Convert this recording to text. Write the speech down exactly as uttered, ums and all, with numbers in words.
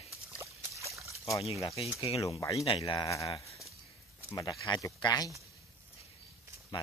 Coi như là cái cái, cái luồng bẫy này là mình đặt hai chục cái. Mà.